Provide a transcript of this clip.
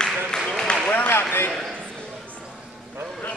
Come on, wear him out, Nate.